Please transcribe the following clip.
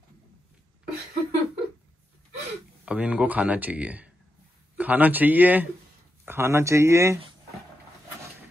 अब इनको खाना चाहिए, खाना चाहिए, खाना चाहिए।